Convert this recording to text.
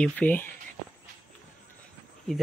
पे। इधर।